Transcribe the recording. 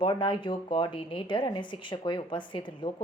બોર્ડના યોગ કોઓર્ડિનેટર અને શિક્ષકોએ ઉપસ્થિત લોકો.